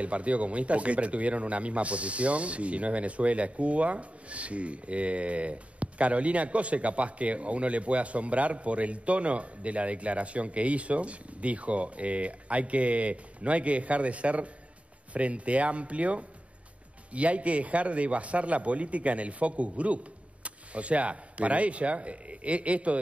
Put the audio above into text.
El Partido Comunista siempre tuvieron una misma posición, si no es Venezuela, es Cuba. Sí. Carolina Cosse, capaz que a uno le puede asombrar por el tono de la declaración que hizo, dijo, no hay que dejar de ser Frente Amplio y hay que dejar de basar la política en el focus group. O sea, para ella, esto